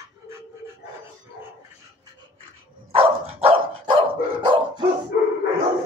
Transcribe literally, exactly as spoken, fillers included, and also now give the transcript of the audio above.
(no speech)